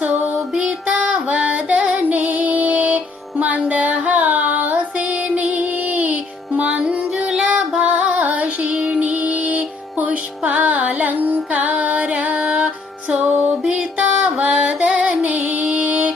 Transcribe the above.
శోభితవదనే మందహాసిని మంజుల భాషిణి పుష్పాలంకార శోభితవదనే.